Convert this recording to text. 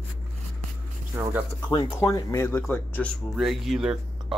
So now we got the cream corn. It made it look like just regular